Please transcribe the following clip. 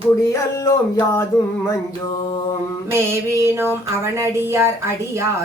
குடியல்லோம் யாதும் மஞ்சோம். மேவினோம் அவனடியார் அடியார்.